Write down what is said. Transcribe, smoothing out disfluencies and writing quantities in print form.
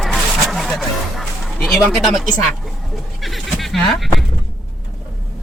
Iiwan kita mag-isa. Ha?